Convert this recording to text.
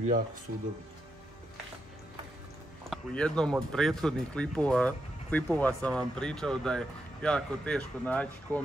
Jako su udobni. U jednom od prethodnih klipova sam vam pričao da je jako teško naći.